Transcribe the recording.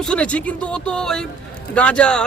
শুনেছি, কিন্তু ও তো ওই গাঁজা।